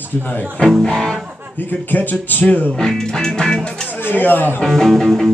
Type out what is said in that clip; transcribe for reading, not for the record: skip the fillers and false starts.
Tonight. He could catch a chill. Let's see.